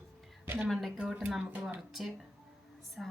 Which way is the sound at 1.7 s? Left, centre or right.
Centre.